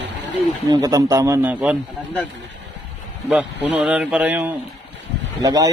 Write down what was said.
Yung katamtaman na kuan. Dagdag. Ba, puno na rin para yung lagay.